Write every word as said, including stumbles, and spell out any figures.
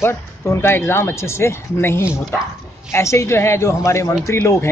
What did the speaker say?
पर तो उनका एग्ज़ाम अच्छे से नहीं होता। ऐसे ही जो है जो हमारे मंत्री लोग हैं।